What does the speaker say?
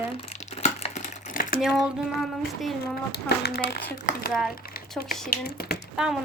Ne olduğunu anlamış değilim ama pembe, çok güzel, çok şirin. Ben bunu